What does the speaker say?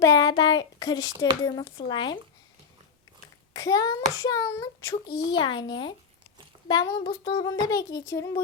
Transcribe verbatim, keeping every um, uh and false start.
Beraber karıştırdığımız slime. Kıvamı şu anlık çok iyi yani. Ben bunu buzdolabında bekletiyorum. Bu